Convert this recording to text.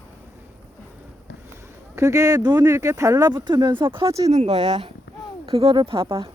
그게 눈이 이렇게 달라붙으면서 커지는 거야. 그거를 봐봐.